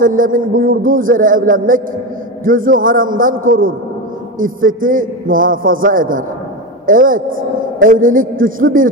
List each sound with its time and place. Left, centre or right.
0.0 s a man's voice: right